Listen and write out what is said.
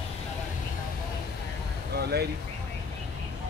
Lady.